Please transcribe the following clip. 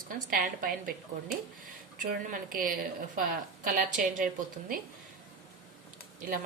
Stand పైన పెట్టుకోండి. చూడండి, మనకి కలర్ చేంజ్ అయిపోతుంది. ఇలా.